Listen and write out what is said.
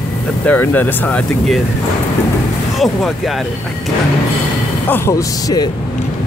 The third nut is hard to get. Oh, I got it. I got it. Oh, shit.